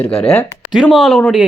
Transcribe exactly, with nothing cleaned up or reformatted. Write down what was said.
இருக்காரு. திருமாவளவனுடைய.